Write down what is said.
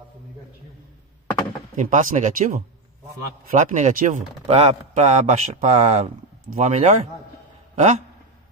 Tem passo negativo? Flap. Flap negativo? Pra voar melhor? Hã?